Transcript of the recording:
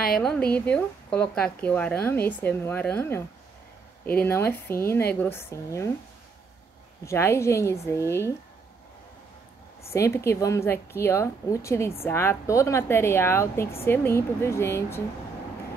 Ela ali, viu? Colocar aqui o arame, esse é o meu arame, ó. Ele não é fino, é grossinho. Já higienizei. Sempre que vamos aqui, ó, utilizar todo o material tem que ser limpo, viu, gente?